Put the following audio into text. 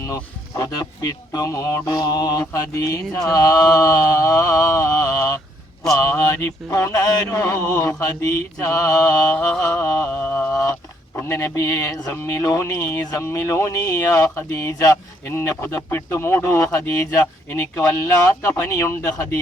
പുതപ്പിട്ടു മൂടൂ ഖദീജ, വാരിപ്പുണരൂ ഖദീജ. പുണ്യനബിയെ സമ്മിലൂനി സമ്മിലൂനി യാ ഖദീജ, എന്നെ പുതപ്പിട്ടു മൂടൂ ഖദീജ, എനിക്ക് വല്ലാത്ത പനിയുണ്ട്.